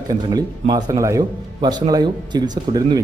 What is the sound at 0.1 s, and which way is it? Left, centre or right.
A man's voice, centre.